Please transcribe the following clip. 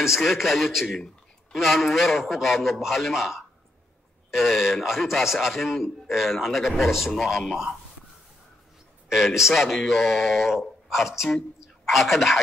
Iskaga kaayo jirin inaanu weerar ku qaadno bahalnimo ah. Arrintaasi arrin annaga policy noo ah maaha. Isaaq iyo Harti waxaa ka dhaxay.